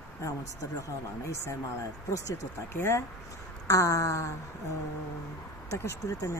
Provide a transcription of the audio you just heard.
Já moc tvrdohlavá nejsem, ale prostě to tak je. A tak až půjdete.